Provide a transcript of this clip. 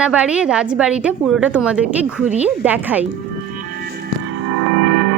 বাড়িয়ে রাজবাড়িটা পুরোটা তোমাদেরকে ঘুরিয়ে দেখাই।